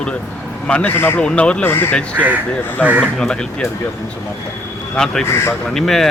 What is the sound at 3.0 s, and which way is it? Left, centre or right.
Speech, centre.